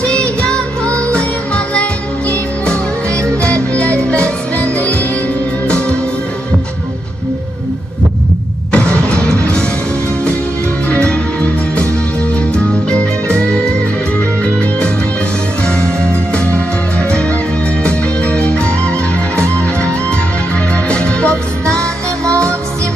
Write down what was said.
Янголи маленькі муки терплять без вини. Повстанемо всі.